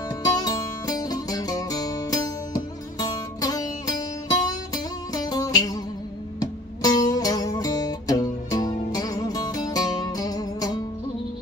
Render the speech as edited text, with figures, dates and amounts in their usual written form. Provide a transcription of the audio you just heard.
(no speech)